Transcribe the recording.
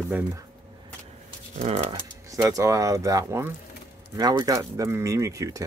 Been. So that's all out of that one. Now we got the Mimikyu tin.